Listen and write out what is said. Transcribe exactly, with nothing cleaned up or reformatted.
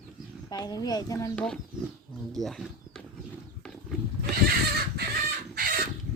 ไปเรื่อยๆจะมันบก เดี๋ยว